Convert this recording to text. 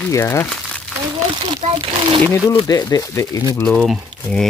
Ya. Ini dulu, Dek, Dek, Dek, ini belum. Nih.